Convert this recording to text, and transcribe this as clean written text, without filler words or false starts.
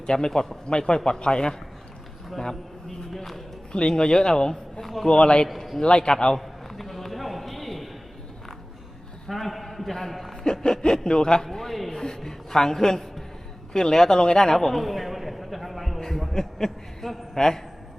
จะไม่ค่อยปลอดภัยนะครับ ลิงก็เยอะนะผม กลัวอะไรไล่กัดเอา ดูครับ ทางขึ้นแล้วต้องลงให้ได้นะครับผม ลงยังไงวะเนี่ยเราจะหันหลังลงวะ ฮะ